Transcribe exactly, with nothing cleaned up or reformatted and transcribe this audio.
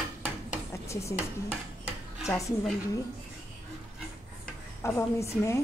अच्छे से इसकी चाशनी बन गई। अब हम इसमें।